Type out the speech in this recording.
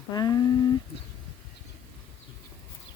ป้า